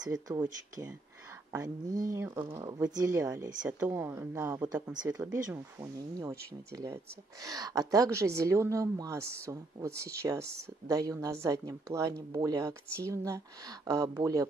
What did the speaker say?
Цветочки, они выделялись, а то на вот таком светло-бежевом фоне не очень выделяются. А также зеленую массу вот сейчас даю на заднем плане более активно, более